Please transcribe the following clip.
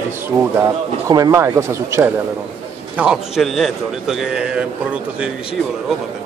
Vissuta, come mai, cosa succede alla Roma? No, non succede niente, ho detto che è un prodotto televisivo la Roma, per